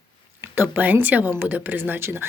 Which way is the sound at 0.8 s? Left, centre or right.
Right.